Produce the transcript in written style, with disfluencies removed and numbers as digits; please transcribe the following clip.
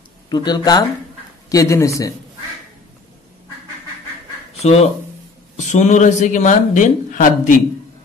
Total কাম কেইদিন হৈছে? চ' চুনুৰ হৈছে কিমান দিন? 7 দিন।